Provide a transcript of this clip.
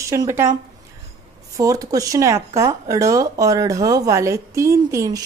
Question बेटा, fourth question है आपका, ड़ और ढ वाले तीन तीन।